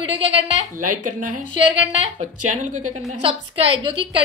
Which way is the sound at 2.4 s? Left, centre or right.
Right.